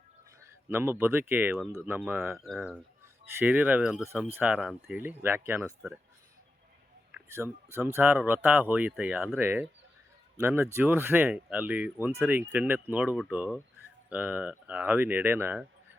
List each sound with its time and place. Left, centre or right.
0.7 s speech: centre
7.1 s speech: centre